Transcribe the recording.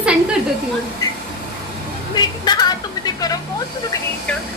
Send कर देती हूँ। नहीं, हाँ तो मुझे करो, बहुत।